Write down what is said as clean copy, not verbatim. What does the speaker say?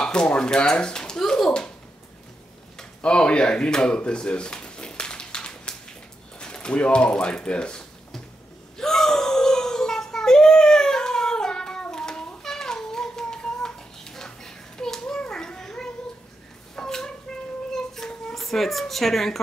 Popcorn, guys. Ooh. Oh yeah, you know what this is. We all like this. Yeah! So it's cheddar and